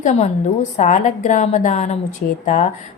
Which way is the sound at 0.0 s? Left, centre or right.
Left.